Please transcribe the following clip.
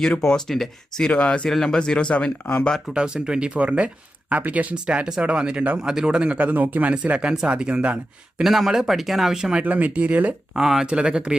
ഈ ഒരു പോസ്റ്റിന്റെ serial number 07/2024-ന്റെ application status അവിടെ വന്നിട്ടുണ്ടാവും. അതിലൂടെ നിങ്ങൾക്കത് നോക്കി മനസ്സിലാക്കാൻ സാധിക്കുന്നതാണ്. പിന്നെ നമ്മൾ പഠിക്കാൻ ആവശ്യമായിട്ടുള്ള മെറ്റീരിയൽ ചിലതൊക്കെ.